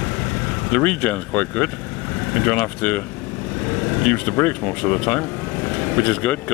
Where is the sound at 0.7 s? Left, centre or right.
Left.